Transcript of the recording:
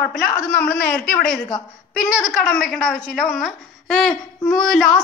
കുഴപ്പമില്ല, അത് നമ്മൾ നേരിട്ട് ഇവിടെ എഴുതുക. പിന്നെ അത് കടം വെക്കേണ്ട ആവശ്യമില്ല. ഒന്ന് ലാസ്റ്റ്.